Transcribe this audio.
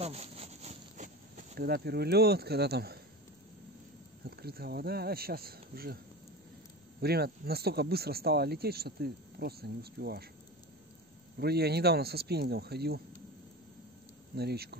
Когда первый лед, когда там открытая вода, а сейчас уже время настолько быстро стало лететь, что ты просто не успеваешь. Вроде я недавно со спиннингом ходил на речку.